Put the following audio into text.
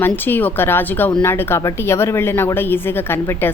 మంచి ఒక రాజుగా ఉన్నాడు కాబట్టి ఎవరు వెళ్ళినా కూడా ఈజీగా కనిపెట్టేస్తారు.